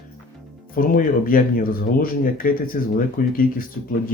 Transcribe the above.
Формує об'ємні розгалуження китиці з великою кількістю плодів.